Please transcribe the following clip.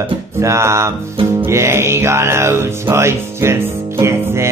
time. You ain't got no choice, just get